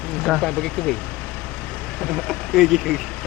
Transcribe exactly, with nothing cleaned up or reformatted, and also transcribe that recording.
Simpan bagi kering. Kering kering.